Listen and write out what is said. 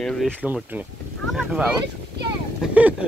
Rest লুম একটু। বাবু।